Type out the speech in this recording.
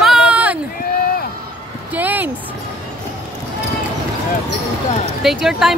On! James! Take your time.